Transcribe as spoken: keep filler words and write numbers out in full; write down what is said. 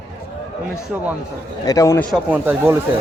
উনিশশো পঞ্চাশ। এটা উনিশশো পঞ্চাশ বলেছে।